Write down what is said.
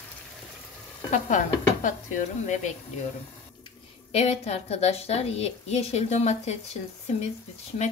Kapağını kapatıyorum ve bekliyorum. Evet arkadaşlar, yeşil domatesimiz pişmek